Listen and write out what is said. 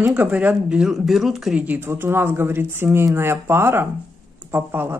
Они говорят, берут кредит. Вот у нас, говорит, семейная пара попала.